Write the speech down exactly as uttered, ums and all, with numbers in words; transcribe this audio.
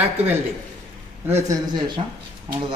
Talk welding ഇത് വെച്ചതിന് ശേഷം നമ്മൾ.